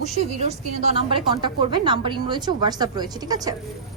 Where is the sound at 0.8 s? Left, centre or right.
Right.